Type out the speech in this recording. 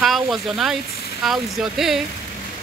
How was your night? How is your day?